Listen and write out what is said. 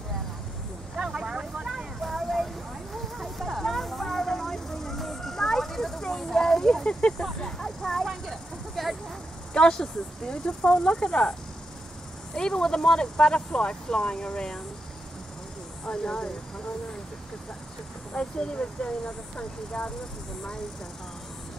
Don't worry, don't worry. Don't worry. Nice to see you. Okay. Gosh, this is beautiful. Look at it. Even with a monarch butterfly flying around. I know, I know. They said he was doing another sunken garden. This is amazing.